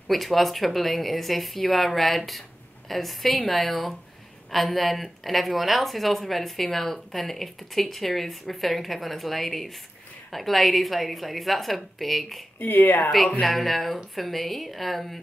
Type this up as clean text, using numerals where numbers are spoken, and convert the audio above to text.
Which was troubling, is if you are read as female and everyone else is also read as female, then if the teacher is referring to everyone as ladies, like ladies, ladies, ladies, that's a big, big no-no for me.